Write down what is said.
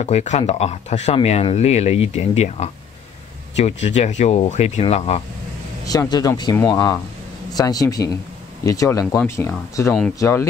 可以看到啊，它上面裂了一点点啊，就直接就黑屏了啊。像这种屏幕啊，三星屏也叫冷光屏啊，这种只要裂。